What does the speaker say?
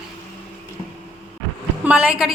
মালাইকারি।